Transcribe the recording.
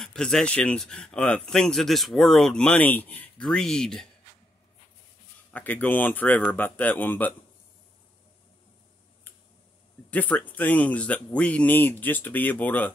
Possessions, things of this world, money, greed. I could go on forever about that one, but different things that we need just to be able to